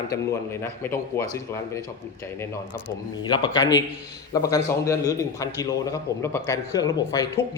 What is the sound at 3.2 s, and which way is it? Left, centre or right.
A man's voice, centre.